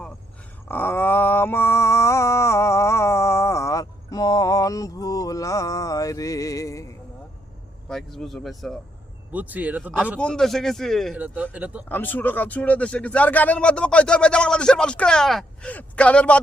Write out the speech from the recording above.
আমার মন ভুলায় রে। ভাই, কিছু বুঝতে পারছো? বুঝছি, এটা তো আমি কোন দেশে গেছি? এটা তো আমি ছোট ছোট দেশে গেছি। আর গানের মাধ্যমে কইতে হবে যে বাংলাদেশের মানুষকে গানের মাধ্যমে।